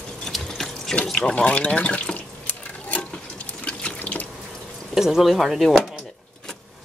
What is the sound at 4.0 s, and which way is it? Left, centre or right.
Water tap, left.